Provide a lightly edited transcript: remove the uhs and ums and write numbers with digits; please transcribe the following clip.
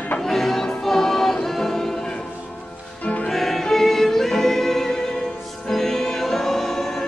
Will follow where he leads me.